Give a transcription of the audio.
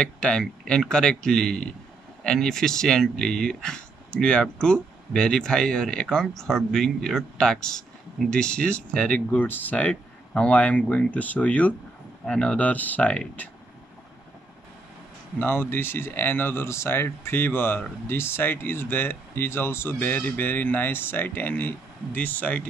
Time and correctly and efficiently. You have to verify your account for doing your tasks. This is very good site. Now I am going to show you another site. Now this is another site, Fiverr. This site is also very very nice site, and this site